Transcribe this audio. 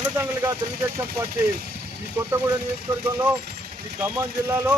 అండదండలుగా తెలుగుదేశం పార్టీ ఈ కొత్తగూడెం నియోజకవర్గంలో, ఈ ఖమ్మం జిల్లాలో.